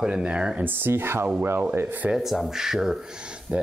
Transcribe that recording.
It in there and see how well it fits. I'm sure that